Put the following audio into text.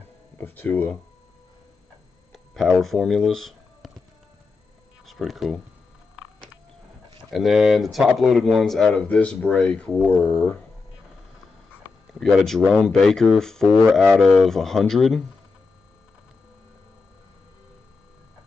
of Tua. Power formulas. It's pretty cool. And then the top-loaded ones out of this break were, we got a Jerome Baker, 4 out of 100.